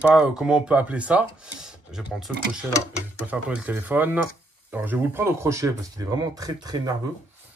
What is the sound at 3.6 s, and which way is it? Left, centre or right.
Speech, right.